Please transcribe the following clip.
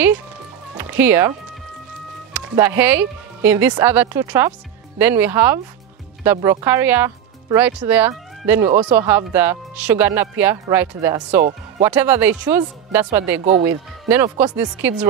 Here, the hay in these other two traps. Then we have the Brachiaria right there. Then we also have the sugar napier right there. So whatever they choose, that's what they go with. Then of course these kids.